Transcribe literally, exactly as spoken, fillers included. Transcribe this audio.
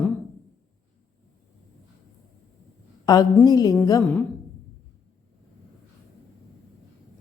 Agnilingam.